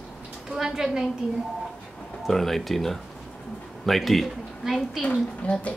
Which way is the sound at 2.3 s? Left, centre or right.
Centre.